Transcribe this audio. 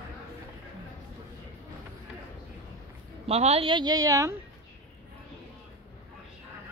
Mahal ya, Jayam?